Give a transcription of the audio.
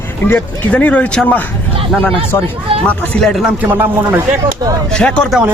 India কি জানি রোহিত শর্মা, না না না সরি, মাথা সিলাইটের নাম কি, আমার নাম মনে নাই, শেখর দেওয়ান।